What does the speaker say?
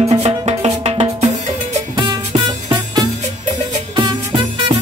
(no speech)